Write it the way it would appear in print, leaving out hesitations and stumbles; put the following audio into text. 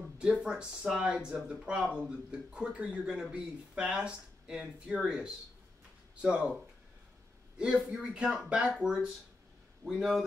Different sides of the problem, the quicker you're going to be fast and furious. So if you count backwards, we know.